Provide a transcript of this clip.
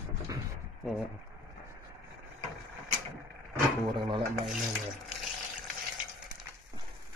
Kurang na la mai anai.